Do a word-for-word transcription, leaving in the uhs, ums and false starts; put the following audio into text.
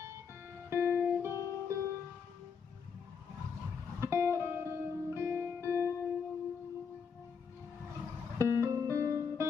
(no speech)